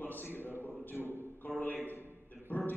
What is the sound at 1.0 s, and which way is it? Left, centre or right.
Speech, right.